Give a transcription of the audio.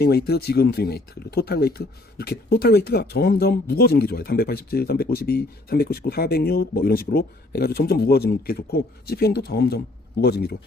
Weight, 지금 swing weight, 그리고 total weight. 이렇게 total weight가 점점 무거워지는 게 좋아요. 387, 392, 399, 406 뭐 이런 식으로 해가지고 점점 무거워지는 게 좋고 CPM도 점점 무거워지는 게 좋아요.